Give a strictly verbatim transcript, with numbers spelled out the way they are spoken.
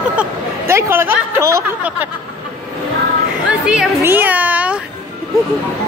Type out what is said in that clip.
They call like a dog. Mia.